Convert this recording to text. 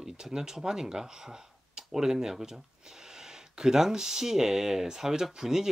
2000년 초반인가? 하, 오래됐네요. 그죠? 그 당시에 사회적 분위기.